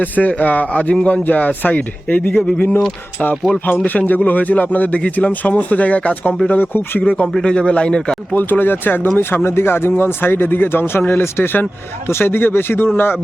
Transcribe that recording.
এসছে আজিমগঞ্জ সাইড, এইদিকে বিভিন্ন পোল ফাউন্ডেশন যেগুলো হয়েছিল আপনাদের দেখিয়েছিলাম, সমস্ত জায়গায় কাজ কমপ্লিট হবে, খুব শীঘ্রই কমপ্লিট হয়ে যাবে লাইনের কাজ। পোল চলে যাচ্ছে একদমই সামনের দিকে আজিমগঞ্জ সাইড, এদিকে junction rail station. তো সেইদিকে বেশি দূর না।